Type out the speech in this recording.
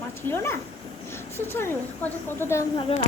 ছিল না, কতটা ভাবে।